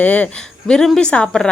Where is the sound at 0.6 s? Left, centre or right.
Centre.